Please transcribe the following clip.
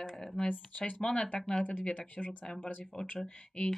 No jest 6 monet, tak, no ale te dwie tak się rzucają bardziej w oczy i